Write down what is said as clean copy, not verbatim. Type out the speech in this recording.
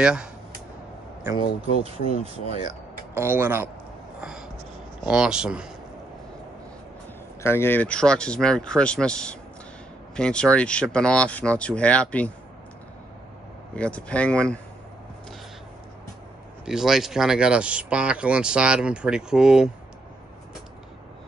And we'll go through them for you. All lit up. Awesome. Kind of getting the trucks is Merry Christmas. Paint's already chipping off. Not too happy. We got the Penguin. These lights kind of got a sparkle inside of them. Pretty cool.